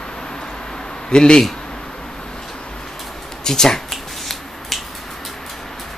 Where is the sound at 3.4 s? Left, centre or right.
Centre.